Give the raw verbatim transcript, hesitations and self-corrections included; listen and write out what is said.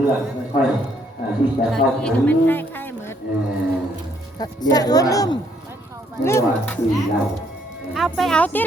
รื่องไม่ค่อยอ่าที่จะเข้าถึง มันใช่ไข่เหมือน เอ่อ เรียกว่า ลืม เรียกว่าสี่เหล่า เอาไปเอาที่